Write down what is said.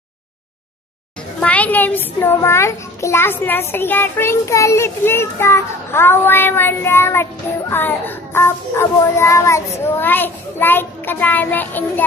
My name is Noman, class nursery. Twinkle little star, how I wonder what you are. Up above the world so high, like a diamond in the